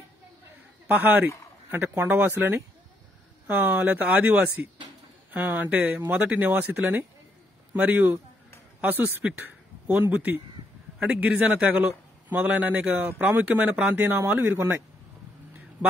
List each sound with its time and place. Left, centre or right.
0.8 s a man's voice: right